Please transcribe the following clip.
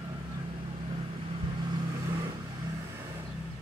(no speech)